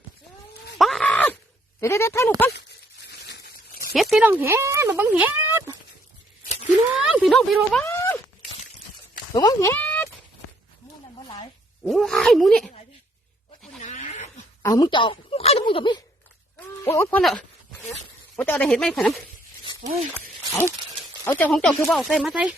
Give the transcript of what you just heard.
ป้าด เดี๋ยว เดี๋ยว ถ่ายรูปก่อน เห็ดพี่น้อง เห็ด มาเบิ่งเห็ด พี่น้อง พี่น้อง พี่น้อง มาเบิ่งเห็ด หมู่นั่นบ่หลาย โอ้ย หมู่นี่ เอา มึงจะออก โอ้ย มึงจะไม่ โอ้ย โอ้ย พอแล้ว โอ้ย เจ้าได้เห็ดไหมขนาด โอ้ย เอา เจ้าของเจ้าคือบ่เอาใส่มาใส่